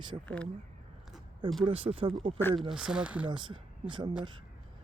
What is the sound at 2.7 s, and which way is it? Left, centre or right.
Speech, centre.